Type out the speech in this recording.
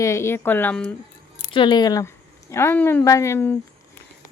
ইয়ে করলাম, চলে গেলাম। আমার।